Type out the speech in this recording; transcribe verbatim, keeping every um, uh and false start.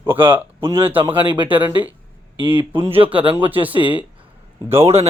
ఒక పుంజునైతే అమ్మకానికి పెట్టారండి. ఈ పుంజు యొక్క రంగు వచ్చేసి గౌడ.